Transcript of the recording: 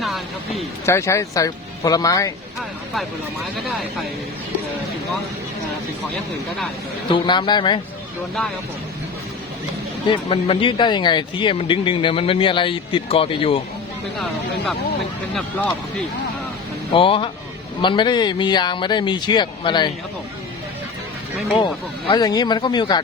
นานครับพี่ ใช้ใส่ผลไม้ ใช่ครับใส่ผลไม้ก็ได้ใส่สิ่งของอย่างอื่นก็ได้ ถูกน้ำได้ไหม โดนได้ครับผม นี่มันยืดได้ยังไงที่มันดึงดึงเนี่ยมันมีอะไรติดเกาะติดอยู่ เป็นแบบรอบครับพี่ อ๋อ มันไม่ได้มียางไม่ได้มีเชือกอะไร ไม่มีครับผมไม่มี โอ้ ครับผม เอาอย่างนี้มันก็มีโอกาส